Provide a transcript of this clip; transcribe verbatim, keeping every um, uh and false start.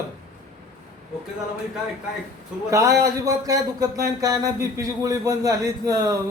Okay झाला म्हणजे काय काय सुरुवात? काय अजिबात काय दुखत नाही, काय नाही. बीपीची गोळी बंद झाली.